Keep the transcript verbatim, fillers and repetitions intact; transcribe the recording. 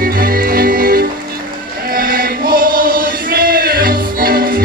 É com os meus.